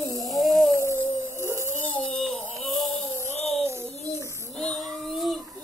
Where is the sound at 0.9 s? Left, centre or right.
Right.